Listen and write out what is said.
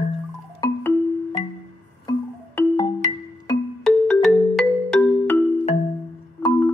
(no speech)